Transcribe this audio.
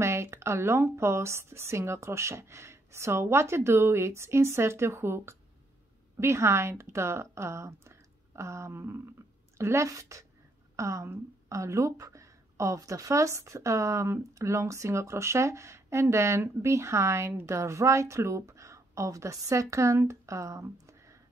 Make a long post single crochet. So what you do is insert your hook behind the left loop of the first long single crochet, and then behind the right loop of the second.